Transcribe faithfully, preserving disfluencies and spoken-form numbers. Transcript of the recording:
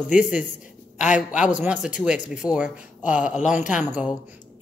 This is, I, I was once a two X before, uh, a long time ago.